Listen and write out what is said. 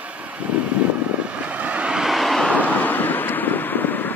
(no speech)